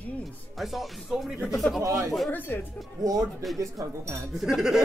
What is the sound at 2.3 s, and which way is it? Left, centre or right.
Speech, left.